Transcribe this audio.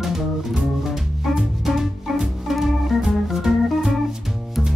(no speech)